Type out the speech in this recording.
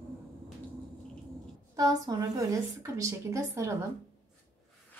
Daha sonra böyle sıkı bir şekilde saralım.